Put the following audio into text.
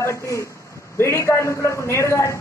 కాబట్టి బీడీ కార్మికులకు నేరుగా.